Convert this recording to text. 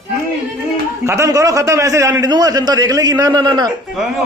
खत्म करो, खत्म, ऐसे जाने नहीं दूंगा, जनता देख लेगी। ना ना ना ना।